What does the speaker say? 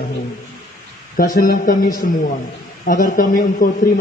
Kasihanilah kami semua, agar kami Engkau terima.